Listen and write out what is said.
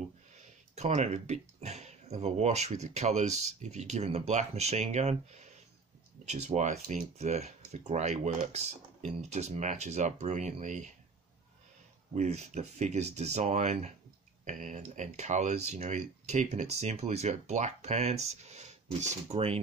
Kind of a bit of a wash with the colours if you give him the black machine gun, which is why I think the grey works and just matches up brilliantly with the figure's design and colours. You know, keeping it simple. He's got black pants with some green.